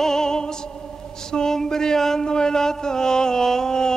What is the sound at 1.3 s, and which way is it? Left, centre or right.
Speech, centre.